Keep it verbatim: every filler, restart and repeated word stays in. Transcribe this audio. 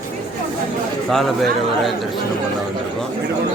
காலபைரவரை தரிசனம் பண்ண வந்திருக்கோம்.